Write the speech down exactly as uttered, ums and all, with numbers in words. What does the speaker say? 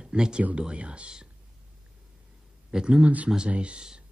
Neķildojās. Bet nu, mans mazais.